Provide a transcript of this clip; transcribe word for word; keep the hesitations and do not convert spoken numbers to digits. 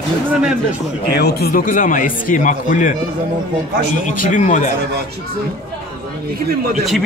E otuz dokuz ama eski makbulü. iki bin model. iki bin model. iki bin.